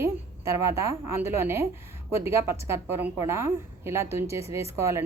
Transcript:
తర్వాత అందులోనే కొద్దిగా పచ్చకర్పూరం కూడా ఇలా తుంచేసి వేసుకోవాలండి.